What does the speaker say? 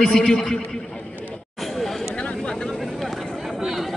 Sichuk.